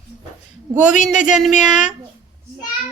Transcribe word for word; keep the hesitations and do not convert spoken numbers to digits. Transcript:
ગોવિંદ જન્મ્યા.